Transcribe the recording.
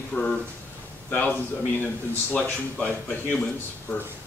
For thousands, I mean, in selection by humans for